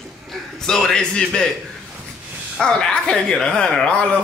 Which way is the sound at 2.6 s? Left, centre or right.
Centre.